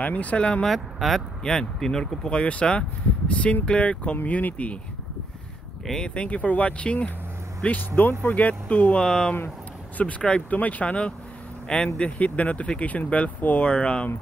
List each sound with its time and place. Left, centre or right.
0.0 s speech: left
0.7 s speech: centre
1.4 s speech: centre; by 4.7 s left
5.9 s speech: centre
9.9 s speech: left
12.0 s speech: left